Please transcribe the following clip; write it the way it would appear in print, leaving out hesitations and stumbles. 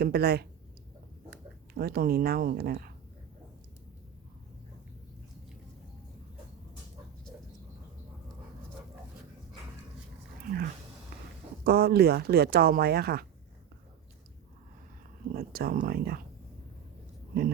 กันไปเลย เอ้ยตรงนี้เน่าเหมือนกันนะ ก็เหลือจอมไว้อะค่ะ เหลือจอมไว้เดี๋ยว